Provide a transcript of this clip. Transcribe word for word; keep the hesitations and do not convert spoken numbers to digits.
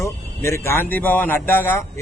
మీరు గాంధీ భవన్ అడ్డాగా.